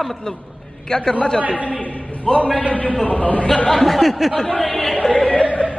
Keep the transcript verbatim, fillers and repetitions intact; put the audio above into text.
मतलब क्या करना चाहते हो? वो मैं यूट्यूब पर बताऊंगा।